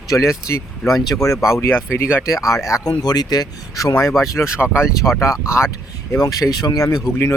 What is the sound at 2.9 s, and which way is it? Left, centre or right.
Speech, left.